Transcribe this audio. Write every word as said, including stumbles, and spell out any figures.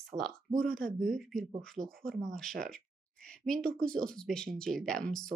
Salaq. Burada böyük bir boşluq formalaşır. min doqquz yüz otuz beşinci ildə Mussolini.